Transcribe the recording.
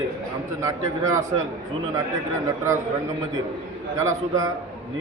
आमचं नाट्यगृह असेल, जुनं नाट्यगृह नटराज रंगमंदिर, त्यालासुद्धा.